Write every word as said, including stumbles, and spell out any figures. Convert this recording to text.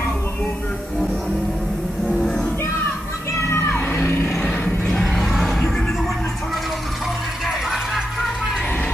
We're moving. Yeah, look out! You can be the witness, turn it over, call it a day.